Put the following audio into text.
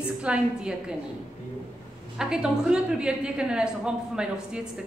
Klein teken nie. Ek het hom groot probeer teken en hy is nog amper vir my nog steeds te